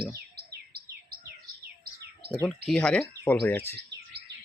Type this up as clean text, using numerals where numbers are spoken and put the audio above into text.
দেখুন কী হারে ফল হয়ে আছে।